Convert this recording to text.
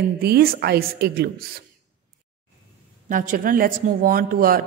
In these ice igloos. Now children, let's move on to our